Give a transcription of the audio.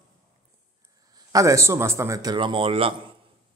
Adesso basta mettere la molla.